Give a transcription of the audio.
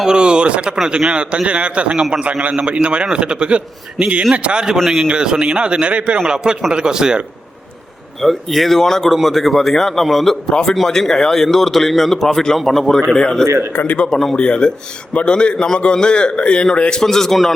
ஒரு செட்டப்னு வச்சுக்கோங்களேன். தஞ்சை நகரத்தார் சங்கம் பண்ணுறாங்களா, இந்த மாதிரியான ஒரு செட்டப்புக்கு நீங்கள் என்ன சார்ஜ் பண்ணுவீங்கிறத சொன்னீங்கன்னா அது நிறைய பேர் உங்களை அப்ரோச் பண்ணுறதுக்கு வசதியாக இருக்கும். அதாவது ஏதுவான குடும்பத்துக்கு பார்த்தீங்கன்னா நம்ம வந்து ப்ராஃபிட் மார்ஜின், அதாவது எந்த ஒரு தொழிலுமே வந்து ப்ராஃபிட் இல்லாமல் பண்ண போகிறது கிடையாது, கண்டிப்பாக பண்ண முடியாது. பட் வந்து நமக்கு வந்து என்னோட எக்ஸ்பென்சஸ்க்கு உண்டான.